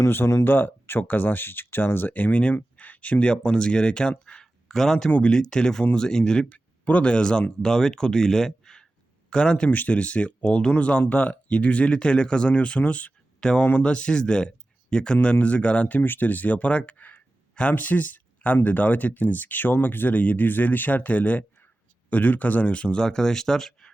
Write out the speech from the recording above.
Sonunda çok kazançlı çıkacağınıza eminim. Şimdi yapmanız gereken Garanti Mobil'i telefonunuza indirip burada yazan davet kodu ile garanti müşterisi olduğunuz anda 750 TL kazanıyorsunuz. Devamında siz de yakınlarınızı garanti müşterisi yaparak hem siz hem de davet ettiğiniz kişi olmak üzere 750'şer TL ödül kazanıyorsunuz arkadaşlar.